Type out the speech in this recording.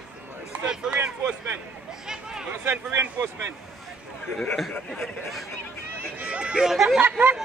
Send for reinforcement. I'm send for reinforcement.